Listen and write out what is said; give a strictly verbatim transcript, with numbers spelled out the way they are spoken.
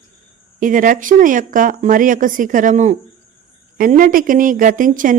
ఇది రక్షణ యొక్క మరి ఒక శిఖరము. ఎన్నటికిని గతించని.